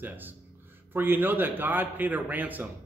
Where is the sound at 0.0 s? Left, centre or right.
Right.